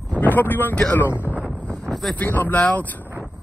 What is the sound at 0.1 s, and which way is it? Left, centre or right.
Speech, left.